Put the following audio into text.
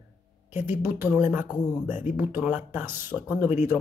Che vi buttano le macumbe, vi buttano l'attasso e quando vi ritrovate.